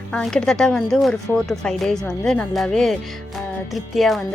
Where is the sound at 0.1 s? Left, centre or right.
Centre.